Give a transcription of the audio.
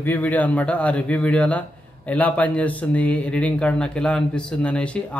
Review video అనమాట. ఆ review వీడియోలో ఎలా పనిచేస్తుంది ఎడిటింగ్ కార్డ్, నాకు ఎలా అనిపిస్తుంది అనేసి.